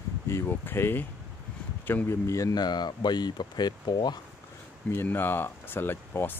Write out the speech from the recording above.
Evo K។ អញ្ចឹងវាមាន3ប្រភេទពណ៌មាន select ពណ៌។